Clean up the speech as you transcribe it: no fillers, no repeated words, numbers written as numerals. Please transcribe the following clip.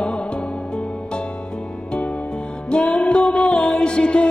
何度も愛して。